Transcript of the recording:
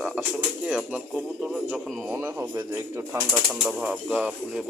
আসলে কি, আপনার কবুতরের যখন মনে হবে যে একটু ঠান্ডা ঠান্ডা ভাব, গা ফুলিয়ে।